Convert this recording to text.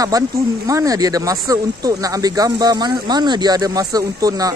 Bantu, mana dia ada masa untuk nak ambil gambar, mana dia ada masa untuk nak.